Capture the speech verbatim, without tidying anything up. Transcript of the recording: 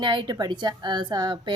ആയിട്ട് പഠിച്ച.